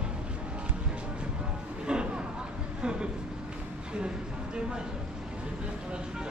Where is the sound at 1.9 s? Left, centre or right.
Right.